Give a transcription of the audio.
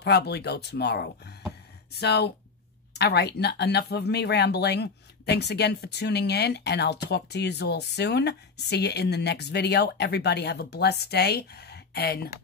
Probably go tomorrow. So, all right, enough of me rambling. Thanks again for tuning in, and I'll talk to you all soon. See you in the next video. Everybody have a blessed day, and